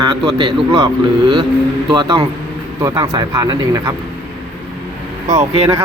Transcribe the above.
ตัวเตะลูกรอกหรือตัวตั้งสายพานนั่นเองนะครับ ก็โอเคนะครับ